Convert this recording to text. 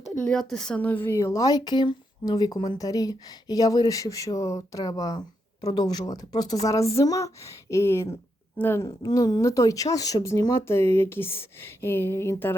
З'являтися нові лайки, нові коментарі. І я вирішив, що треба продовжувати. Просто зараз зима і не той час, щоб знімати якісь інтересні.